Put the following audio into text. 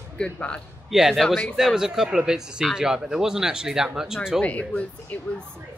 Good bad. Yeah, there was a couple of bits of CGI, but there wasn't actually that much at all. It was.